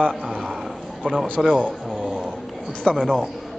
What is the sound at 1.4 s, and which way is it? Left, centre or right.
Speech, centre.